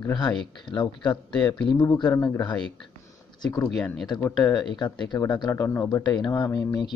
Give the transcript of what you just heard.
ග්‍රහයෙක්, ලෞකිකත්වය පිළිබිඹු කරන ග්‍රහයෙක් සිකුරු කියන්නේ. එතකොට ඒකත් එක ගොඩක් වෙලාවට ඔන්න ඔබට එනවා මේ.